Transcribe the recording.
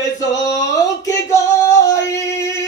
के गाई।